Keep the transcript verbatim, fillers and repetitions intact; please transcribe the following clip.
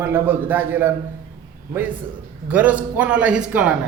म्हणला बघ दाजीला, म्हणजे गरज कोणालाहीच कळा नाही.